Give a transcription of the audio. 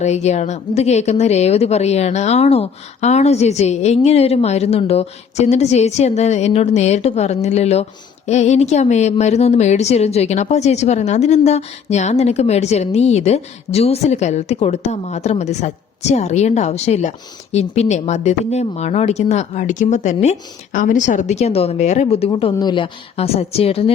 പറയുകയാണ്. ഇത് കേൾക്കുന്ന രേവതി പറയുകയാണ്, ആണോ ആണോ ചേച്ചി, എങ്ങനെ ഒരു മരുന്നുണ്ടോ? ചെന്നിട്ട് ചേച്ചി എന്താ എന്നോട് നേരിട്ട് പറഞ്ഞില്ലല്ലോ, എനിക്ക് ആ മരുന്നൊന്ന് മേടിച്ചു തരുമെന്ന് ചോദിക്കണം. അപ്പോൾ ചേച്ചി പറയുന്നത്, അതിനെന്താ, ഞാൻ നിനക്ക് മേടിച്ചു തരാം, നീ ഇത് ജ്യൂസിൽ കലർത്തി കൊടുത്താൽ മാത്രം മതി, സച്ചി അറിയേണ്ട ആവശ്യമില്ല. പിന്നെ മദ്യത്തിന്റെ മണം അടിക്കുമ്പോൾ തന്നെ അവന് ഛർദ്ദിക്കാൻ തോന്നും, വേറെ ബുദ്ധിമുട്ടൊന്നുമില്ല. ആ സച്ചിയേട്ടന്.